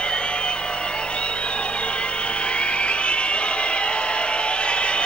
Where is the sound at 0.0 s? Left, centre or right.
Left.